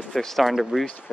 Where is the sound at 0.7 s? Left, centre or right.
Centre.